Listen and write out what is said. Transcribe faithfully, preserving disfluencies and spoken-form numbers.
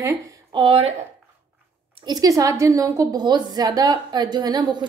है। और इसके साथ जिन लोगों को बहुत ज़्यादा जो है ना वो।